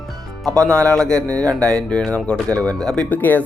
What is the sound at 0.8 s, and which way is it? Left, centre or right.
Speech, centre.